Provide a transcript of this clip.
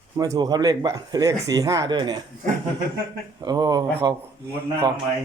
ไม่ถูกครับเลข45ด้วยเนี่ย โอ้เขา งวดหน้าใหม่